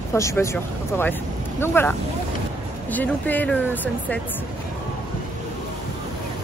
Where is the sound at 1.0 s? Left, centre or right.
Centre.